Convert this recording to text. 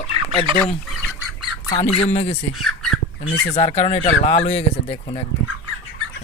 একদম পানি জমে গেছে নিচে, যার কারণে এটা লাল হয়ে গেছে দেখুন একদম।